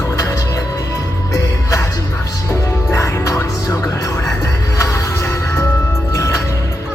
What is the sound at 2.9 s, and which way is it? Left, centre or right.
Music, left.